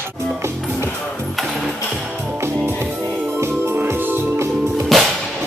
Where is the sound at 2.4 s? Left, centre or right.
Right.